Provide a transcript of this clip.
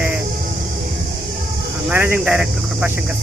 Managing director Kripashankar.